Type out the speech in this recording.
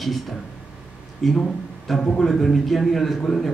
Y no, tampoco le permitían ir a la escuela ni a